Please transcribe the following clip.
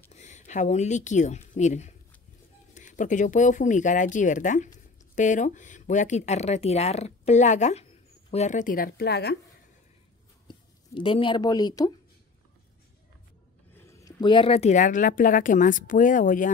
Jabón líquido, miren. Porque yo puedo fumigar allí, ¿verdad? Pero voy a retirar plaga. Voy a retirar plaga de mi arbolito. Voy a retirar la plaga que más pueda. Voy a